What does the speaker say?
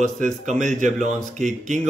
Versus Kamil Jablonski, king.